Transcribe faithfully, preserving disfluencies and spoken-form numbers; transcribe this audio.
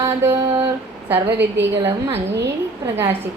സർവവിദ്യകളും അങ്ങയിൽ പ്രകാശിക്കും.